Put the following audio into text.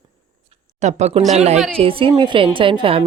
తప్పకుండా లైక్ చేసి మీ friends and family.